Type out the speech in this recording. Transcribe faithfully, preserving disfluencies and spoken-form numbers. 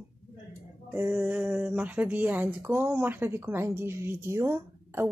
أه مرحبا بيا عندكم، مرحبا بكم عندي في فيديو.